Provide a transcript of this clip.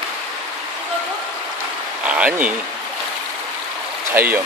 아니, 자이언.